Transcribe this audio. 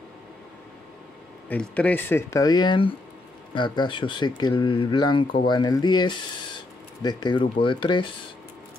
El 13 está bien. Acá yo sé que el blanco va en el 10 de este grupo de 3.